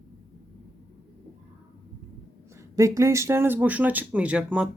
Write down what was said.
Bekleyişleriniz boşuna çıkmayacak.